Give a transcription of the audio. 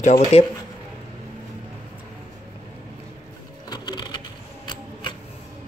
Cho vào tiếp.